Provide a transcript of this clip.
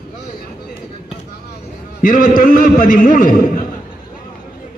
21-13.